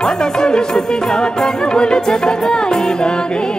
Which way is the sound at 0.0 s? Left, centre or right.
Centre.